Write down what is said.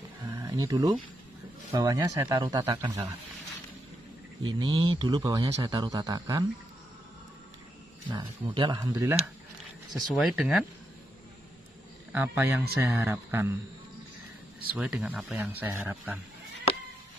Nah, ini dulu bawahnya saya taruh tatakan kawan. Ini dulu bawahnya saya taruh tatakan. Nah, kemudian alhamdulillah sesuai dengan apa yang saya harapkan. Sesuai dengan apa yang saya harapkan.